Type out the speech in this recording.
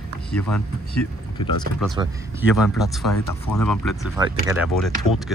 Hier, okay, da ist kein Platz frei. Hier war ein Platz frei, da vorne waren Plätze frei. Digga, der wurde tot.